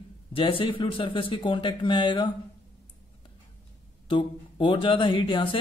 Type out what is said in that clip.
जैसे ही fluid surface के contact में आएगा तो और ज्यादा हीट यहां से।